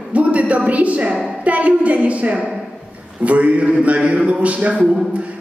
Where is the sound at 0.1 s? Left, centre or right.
Right.